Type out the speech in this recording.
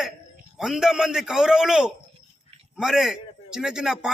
100 మంది కౌరవులు మరి చిన్న చిన్న.